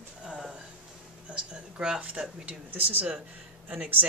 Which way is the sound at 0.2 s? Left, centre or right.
Centre.